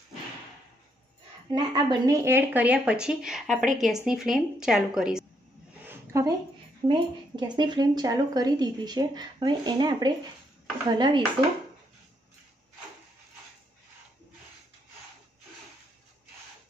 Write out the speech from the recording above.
અને આ બંને એડ કર્યા પછી આપણે ગેસની ફ્લેમ ચાલુ કરીશું. હવે મેં ગેસની ફ્લેમ ચાલુ કરી દીધી છે. હવે એને આપણે હલાવીશું.